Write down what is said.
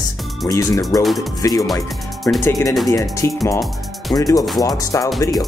We're using the Rode VideoMic. We're gonna take it into the antique mall. We're gonna do a vlog style video.